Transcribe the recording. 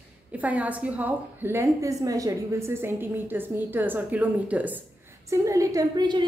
If I ask you how length is measured, you will say centimeters, meters or kilometers. Similarly, temperature